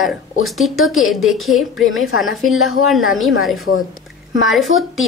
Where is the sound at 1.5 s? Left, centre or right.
Left.